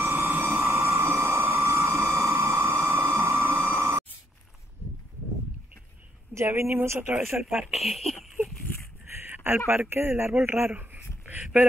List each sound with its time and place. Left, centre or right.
0.0 s vehicle: right
0.7 s a sound: right
6.3 s speech: right
7.6 s speech: centre
9.1 s a sound: right
9.7 s speech: right